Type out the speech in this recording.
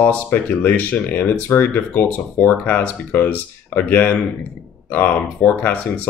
All speculation, and it's very difficult to forecast because, again, forecasting